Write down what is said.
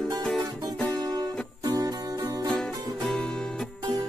(no speech)